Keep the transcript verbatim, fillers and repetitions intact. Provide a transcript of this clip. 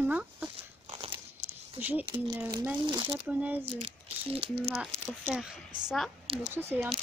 Main, hop. J'ai une mamie japonaise qui m'a offert ça. Donc ça c'est un